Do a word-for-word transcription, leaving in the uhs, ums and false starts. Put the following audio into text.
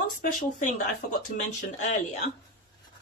One special thing that I forgot to mention earlier.